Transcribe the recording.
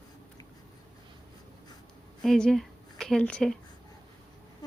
এই যে খেলছে।